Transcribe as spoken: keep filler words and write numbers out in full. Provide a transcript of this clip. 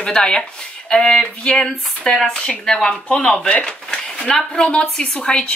Wydaje. E, więc teraz sięgnęłam po nowy. Na promocji, słuchajcie,